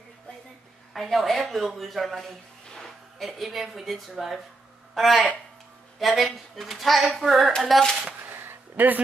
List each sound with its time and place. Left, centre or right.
0.9 s speech: centre
8.3 s a sound: right
8.7 s speech: right